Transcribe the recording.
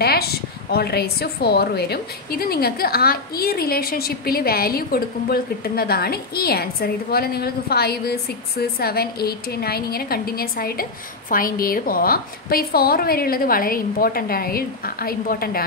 Dash all raise to 4 വരും. ഇത് നിങ്ങൾക്ക് ഈ റിലേഷൻഷിപ്പിൽ വാല്യൂ കൊടുക്കുമ്പോൾ കിട്ടുന്നതാണ് ഈ ആൻസർ. ഇതുപോലെ നിങ്ങൾക്ക് 5, 6, 7, 8, 9 ഇങ്ങനെ കണ്ടിന്യൂസ് ആയിട്ട് ഫൈൻഡ് ചെയ്ത് പോവാം. അപ്പോൾ ഈ 4 വരെയുള്ളത് വളരെ ഇമ്പോർട്ടന്റ് ആണ്.